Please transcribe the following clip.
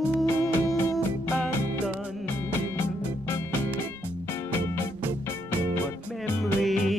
Have done, but memory.